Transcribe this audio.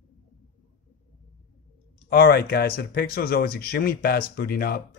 Alright guys, so the Pixel is always extremely fast booting up.